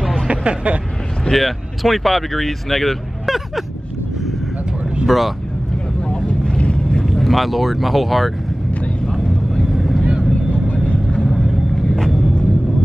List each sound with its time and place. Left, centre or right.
0.3 s speech: right
1.3 s speech: centre
5.0 s speech: centre
6.0 s vehicle: left
7.1 s speech: centre
9.0 s vehicle: centre
10.0 s vehicle: right
10.8 s vehicle: left
11.2 s vehicle: centre